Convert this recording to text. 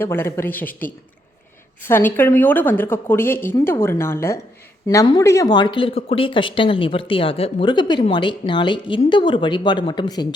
வளர்பிறை சஷ்டி சனிக்கிழமையோடு வந்திருக்கக்கூடிய இந்த ஒரு நாளில் நம்முடைய வாழ்க்கையில் இருக்கக்கூடிய கஷ்டங்கள் நிவர்த்தியாக முருகப்பெருமானை நாளை இந்த ஒரு வழிபாடு மட்டும் செஞ்சு.